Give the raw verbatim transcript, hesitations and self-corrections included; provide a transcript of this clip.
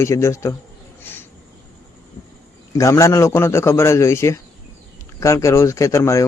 છે દોસ્તો. ગામડાના લોકોને તો ખબર જ હોય છે, કારણ કે રોજ ખેતરમાં રહેવું.